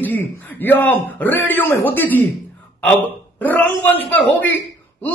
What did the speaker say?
थी या रेडियो में होती थी, अब रंगमंच पर होगी।